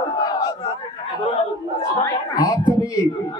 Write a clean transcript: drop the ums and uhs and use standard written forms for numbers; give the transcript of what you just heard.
आप सभी।